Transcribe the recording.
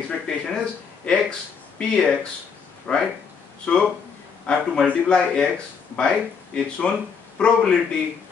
Expectation is XPX, right? So I have to multiply x by its own probability.